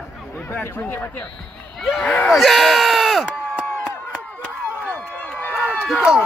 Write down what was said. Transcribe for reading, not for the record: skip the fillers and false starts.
Get back to right there. Yeah! Yeah! Keep going.